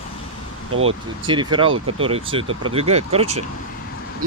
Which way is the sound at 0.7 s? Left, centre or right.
Right.